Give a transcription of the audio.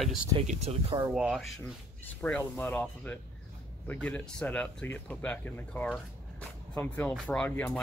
I just take it to the car wash and spray all the mud off of it, but get it set up to get put back in the car. If I'm feeling froggy, I might.